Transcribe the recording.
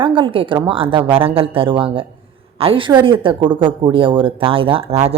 வரங்கள் கேட்குறோமோ அந்த வரங்கள் தருவாங்க. ஐஸ்வர்யத்தை கொடுக்கக்கூடிய ஒரு தாய் தான்.